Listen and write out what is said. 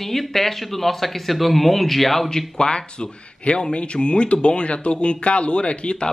E teste do nosso aquecedor Mondial de quartzo, realmente muito bom, já tô com calor aqui, tá?